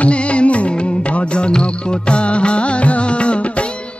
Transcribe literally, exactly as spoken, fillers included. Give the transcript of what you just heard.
ମୁଁ ଭଜନକୁ ତାହାର।